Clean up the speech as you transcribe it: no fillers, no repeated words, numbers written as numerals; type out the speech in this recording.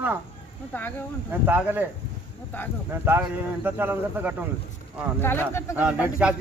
నువ్వు తాగావు. నేను తాగలే. నువ్వు తాగావు. నేను తాగ ఎంత చాలా కట్ట ఉంది. Net charge.